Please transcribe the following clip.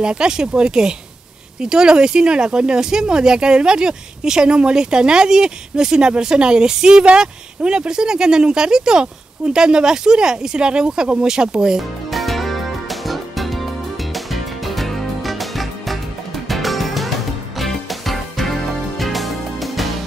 La calle, ¿por qué? Si todos los vecinos la conocemos de acá del barrio, que ella no molesta a nadie, no es una persona agresiva, es una persona que anda en un carrito juntando basura y se la rebusca como ella puede.